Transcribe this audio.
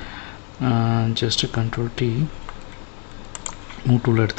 Just control D, move tool எடுத்து.